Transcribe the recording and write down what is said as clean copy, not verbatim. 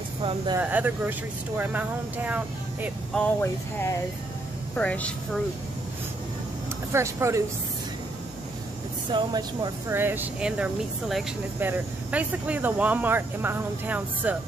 From the other grocery store in my hometown, it always has fresh fruit, fresh produce. It's so much more fresh, and their meat selection is better. Basically, the Walmart in my hometown sucks.